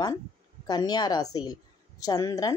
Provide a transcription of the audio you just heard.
கன்னியா ராசியில், சந்திரன்.